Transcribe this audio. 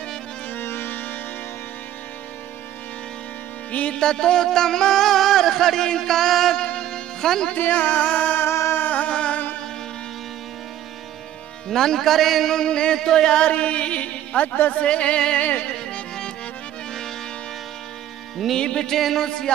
ہیت تو تمار خڑینکاک خن تیان۔ نن کرینن نے تو یاری حد سے، نی بٹینس۔